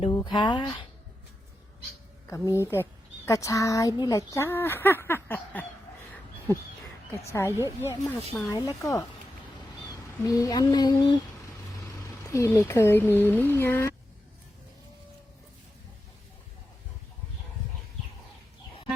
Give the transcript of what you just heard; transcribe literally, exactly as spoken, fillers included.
ดูค่ะ ก็มีแต่กระชายนี่แหละจ้า กระชายเยอะแยะมากมายแล้วก็ มีอันหนึง ที่ไม่เคยมีนี่ไง